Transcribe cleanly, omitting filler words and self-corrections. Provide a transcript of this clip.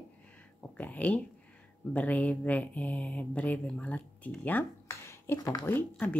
Ok, breve malattia. E poi abbiamo